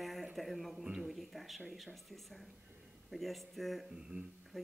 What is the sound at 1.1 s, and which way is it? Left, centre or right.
A woman's voice, centre.